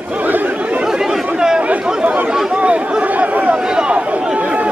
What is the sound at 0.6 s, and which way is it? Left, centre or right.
Chatter, right.